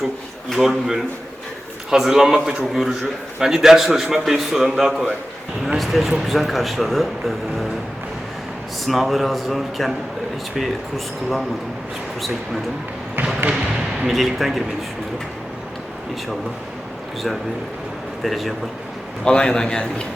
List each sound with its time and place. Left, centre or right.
0.5 s a man's voice: centre
8.9 s a man's voice: centre
13.5 s basketball bounce: centre
14.1 s a man's voice: centre
18.2 s a man's voice: centre
19.2 s a man's voice: centre